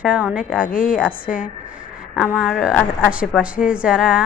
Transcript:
অনেক আগেই আছে। আমার আশেপাশে যারা।